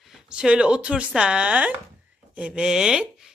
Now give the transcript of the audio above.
Şöyle otur sen. Evet.